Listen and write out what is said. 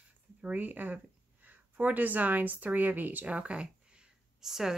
Three of four designs, three of each. Okay. So